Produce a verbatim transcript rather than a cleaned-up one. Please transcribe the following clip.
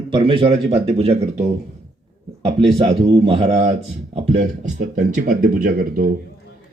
परमेश्वराची पाद्यपूजा करतो, आपले साधू महाराज आपले असतात त्यांची पाद्यपूजा करतो.